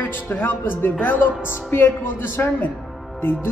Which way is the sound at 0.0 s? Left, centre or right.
Left.